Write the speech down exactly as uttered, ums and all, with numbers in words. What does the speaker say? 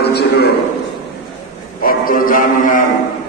ছিল অত্র জামিয়ার।